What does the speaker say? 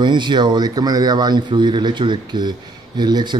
O de qué manera va a influir el hecho de que el ex